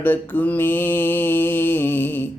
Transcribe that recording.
நடக்குமே.